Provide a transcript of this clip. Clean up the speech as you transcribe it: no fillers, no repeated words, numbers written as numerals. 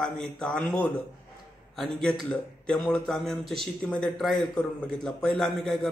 आम्ही इथं अनुभवलं आणि घेतलं. त्यामुळंच आम्ही आमच्या शेतीमध्ये ट्रायल करून बघितला. पहिलं आम्ही काय